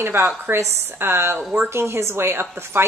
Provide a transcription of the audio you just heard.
About Chris working his way up the fight.